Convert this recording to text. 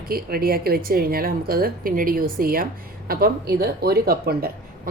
റെഡിയാക്കി വെച്ച് കഴിഞ്ഞാൽ നമുക്കത് പിന്നീട് യൂസ് ചെയ്യാം. അപ്പം ഇത് 1 കപ്പുണ്ട്.